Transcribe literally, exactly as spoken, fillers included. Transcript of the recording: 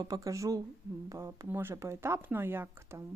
Покажу, може, поетапно, як там.